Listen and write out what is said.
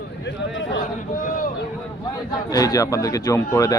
এই যে আপনাদেরকে জুম করে।